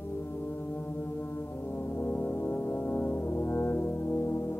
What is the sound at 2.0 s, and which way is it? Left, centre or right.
Brass instrument, left.